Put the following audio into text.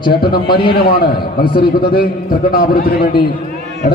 ചേട്ടനും മനിയനുമാണ് മത്സരിക്കുന്നത്. തൃക്കണ്ണാപുരത്തിന് വേണ്ടി.